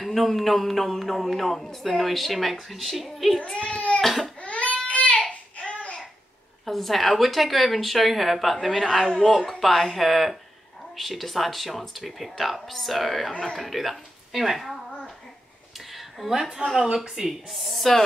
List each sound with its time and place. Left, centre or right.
0.0 s a woman's voice: centre
3.5 s a sound: left
4.0 s crying: centre
4.4 s baby cry: left
4.8 s child singing: left
5.3 s a sound: left
6.6 s a woman's voice: centre
15.9 s a sound: centre
16.8 s a woman's voice: centre
17.1 s a woman's voice: centre